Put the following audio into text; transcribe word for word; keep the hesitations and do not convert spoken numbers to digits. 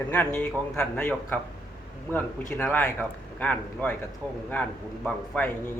เป็นงานนี้ของท่านนายกครับ เมืองกุชินารายณ์ครับ งานลอยกระทงงานบุญบั้งไฟให